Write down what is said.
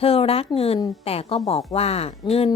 ธอรักเงินแต่ก็บอกว่าเงิน